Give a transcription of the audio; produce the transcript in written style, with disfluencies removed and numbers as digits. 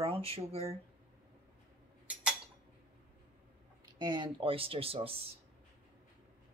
Brown sugar and oyster sauce.